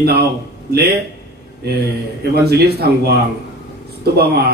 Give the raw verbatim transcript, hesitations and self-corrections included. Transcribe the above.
Now le Evangelist Thangwang to ba ma.